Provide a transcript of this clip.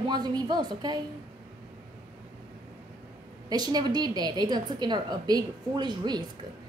Wands in reverse, okay? They should never did that. They done took in a big foolish risk.